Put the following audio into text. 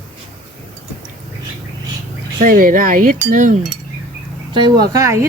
ใส่เวลานิดนึง ใส่หัวข่านิด